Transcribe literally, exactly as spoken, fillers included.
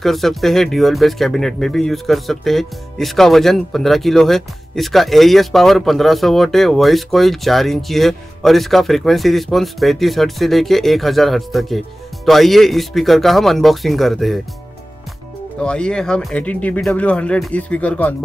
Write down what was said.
कर सकते हैं, dual base cabinet में भी यूज कर सकते हैं। इसका वजन पंद्रह किलो है। इसका ए एस power पंद्रह सौ वाट है, वॉइस कॉइल चार इंची है और इसका फ्रीक्वेंसी रिस्पॉन्स पैंतीस हर्ट्ज से लेके एक हज़ार हर्ट्ज तक है। तो आइए इस स्पीकर का हम अनबॉक्सिंग करते हैं। तो आइए हम eighteen T B W hundred इस स्पीकर को।